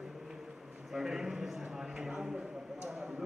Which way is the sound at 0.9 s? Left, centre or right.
Centre.